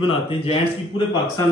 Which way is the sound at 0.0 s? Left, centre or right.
Centre.